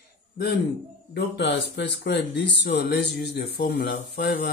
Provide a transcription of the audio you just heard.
Then doctor has prescribed this, so let's use the formula.